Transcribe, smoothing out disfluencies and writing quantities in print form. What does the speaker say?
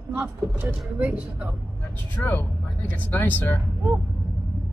Not from 2-3 weeks ago. That's true. I think it's nicer. Ooh.